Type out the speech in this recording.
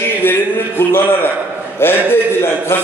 Verimli kullanarak elde edilen